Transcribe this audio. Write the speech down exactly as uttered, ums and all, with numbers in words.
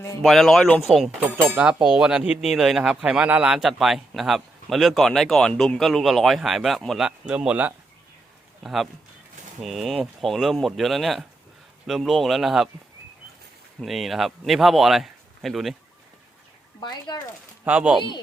ใบละร้อยรวมส่งจบๆนะครับโปรวันอาทิตย์นี้เลยนะครับ ใครมาหน้าร้านจัดไปนะครับ มาเลือกก่อนได้ก่อนดุมก็ลูกละร้อยหายไปละหมดละเริ่มหมดละ นะครับ โหของเริ่มหมดเยอะแล้วเนี่ย เริ่มโล่งแล้วนะครับ นี่นะครับ นี่ผ้าเบาะอะไร ให้ดูนี่ ไบเกอร์ ผ้าเบาะ